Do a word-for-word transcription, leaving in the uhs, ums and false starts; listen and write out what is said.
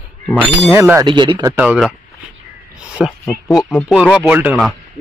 மணிமே இல்லை, அடிக்கடி கட் ஆகுதுடா. முப்பது முப்பது ரூபா போல்ட்டுங்கண்ணா.